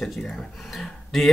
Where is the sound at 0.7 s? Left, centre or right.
Centre.